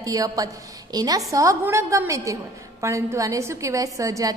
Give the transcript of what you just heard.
પદ. એના સહગુણક ગમે તે હોય, પરંતુ આને શું કહેવાય? સજાતીય.